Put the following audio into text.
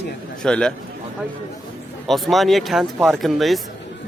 Şöyle. Osmaniye Kent Parkı'ndayız.